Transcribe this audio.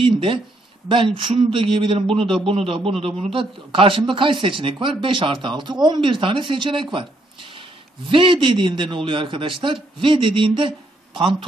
Dediğinde ben şunu da giyebilirim, bunu da, bunu da, bunu da, bunu da. Karşımda kaç seçenek var? 5 artı 6, 11 tane seçenek var. V dediğinde ne oluyor arkadaşlar? V dediğinde pantolon.